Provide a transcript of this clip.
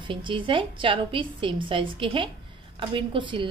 Inches है। चारों piece same size के हैं। अब इनको सिलना।